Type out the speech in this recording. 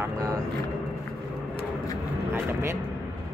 Khoảng 200 m.